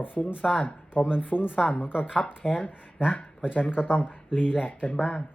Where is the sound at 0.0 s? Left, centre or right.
Left.